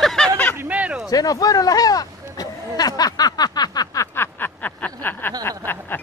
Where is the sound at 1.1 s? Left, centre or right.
Left.